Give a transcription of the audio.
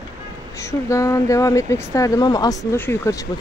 Şuradan devam etmek isterdim ama aslında şu yukarı çıkmak.